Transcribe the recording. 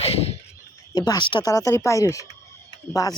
এই বাসটা তাড়াতাড়ি পাইরই বাস।